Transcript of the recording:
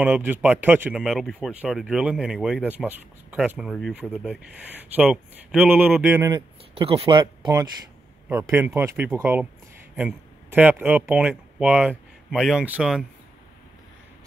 Up just by touching the metal before it started drilling. Anyway, that's my Craftsman review for the day. So drill a little dent in it, took a flat punch, or pin punch people call them, and tapped up on it. Why? My young son